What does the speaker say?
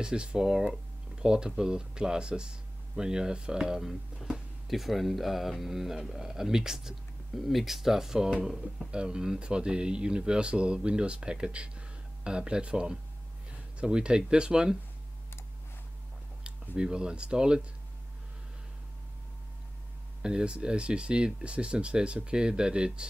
This is for portable classes when you have different mixed stuff for the universal Windows package platform. So we take this one, we will install it, and as you see, the system says okay that it